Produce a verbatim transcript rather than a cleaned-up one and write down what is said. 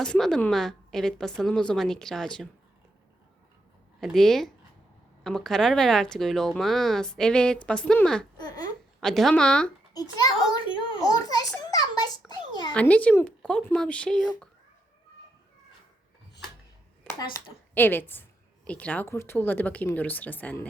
Basmadın mı? Evet, basalım o zaman İkracığım. Hadi. Ama karar ver artık, öyle olmaz. Evet, bastın mı? Hadi ama. İkra or- ortasından bastın ya. Anneciğim korkma, bir şey yok. Bastım. Evet. İkra kurtuldu. Hadi bakayım Duru, sıra sende.